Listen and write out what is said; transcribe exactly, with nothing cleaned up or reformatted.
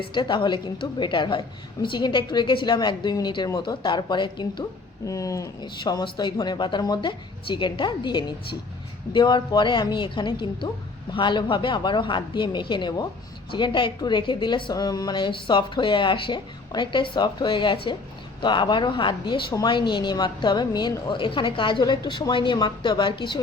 তাহলে কিন্তু বেটার হয়। আমি চিকেনটা একটু রেখেছিলাম এক দুই মিনিটের মতো, তারপরে কিন্তু সমস্ত এই ধনে পাতার মধ্যে চিকেনটা দিয়ে নিচ্ছি। দেওয়ার পরে আমি এখানে কিন্তু ভালোভাবে আবারও হাত দিয়ে মেখে নেব। চিকেনটা একটু রেখে দিলে মানে সফট হয়ে আসে, অনেকটাই সফট হয়ে গেছে। তো আবারও হাত দিয়ে সময় নিয়ে নিয়ে মাখতে হবে। মেন এখানে কাজ হলো একটু সময় নিয়ে মাখতে হবে, আর কিছু।